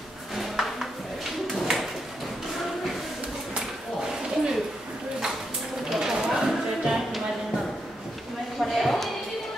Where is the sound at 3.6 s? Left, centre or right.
Centre.